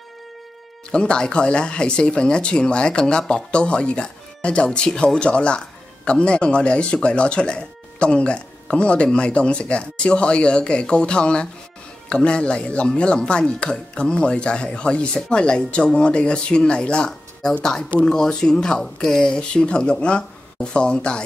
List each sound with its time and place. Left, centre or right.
0.9 s speech: centre